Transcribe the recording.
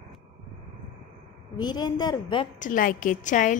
Virender wept like a child.